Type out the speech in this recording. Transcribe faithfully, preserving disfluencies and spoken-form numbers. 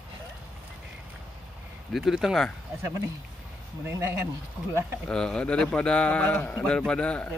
Itu di tengah. Asa mending mending dengan kula. Eh, daripada daripada.